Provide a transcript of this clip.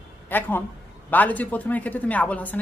এখন বায়োলজি প্রথমের ক্ষেত্রে তুমি আবুল হাসানের।